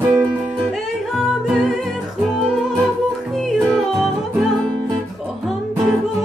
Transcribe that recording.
ای همه خواب و خیالم، خواهم که.